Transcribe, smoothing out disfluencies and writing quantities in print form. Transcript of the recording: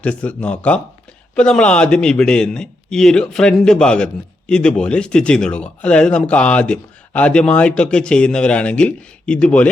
നോക്കാം. അപ്പോൾ നമ്മൾ ആദ്യം ഇവിടെ നിന്ന് ഈ ഒരു ഫ്രണ്ട് ഭാഗത്ത് നിന്ന് ഇതുപോലെ സ്റ്റിച്ചിങ് തുടങ്ങും. അതായത് നമുക്ക് ആദ്യമായിട്ടൊക്കെ ചെയ്യുന്നവരാണെങ്കിൽ ഇതുപോലെ.